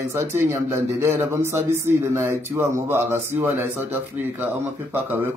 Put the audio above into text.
Ngisathe ngiyamlandelela, bamsabisile naye, kuthiwa ngoba akasiwa la eSouth Africa, amaphepha akhe awekho.